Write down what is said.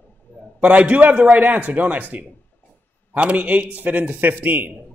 Yeah. But I do have the right answer, don't I, Stephen? How many 8s fit into 15?